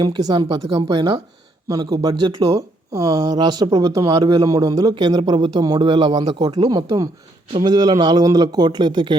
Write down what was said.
కిసాన్ పథకం పైన మనకు బడ్జెట్లో రాష్ట్ర ప్రభుత్వం 6,300, కేంద్ర ప్రభుత్వం 3,100 కోట్లు, మొత్తం 9,400 కోట్లు అయితే.